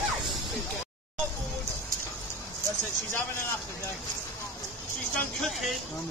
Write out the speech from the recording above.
That's it, she's having enough of that. She's done cooking.